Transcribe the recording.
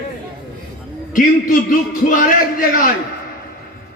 কিন্তু দুঃখ আরেক জায়গায়।